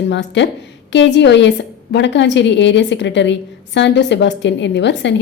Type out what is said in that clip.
Master, KGOS Vadakkanchery area secretary Santo Sebastian എന്നിവർ.